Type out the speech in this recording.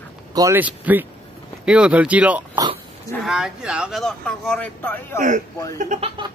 Kolis big. Iki dol cilok. Janji lah ketok tokore tok iki apa iki?